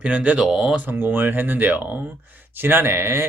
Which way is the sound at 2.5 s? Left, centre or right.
Right.